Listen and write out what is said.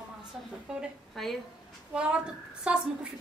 Mahadsanta, kowdhe. Haye. Walaa horta saas ma ku.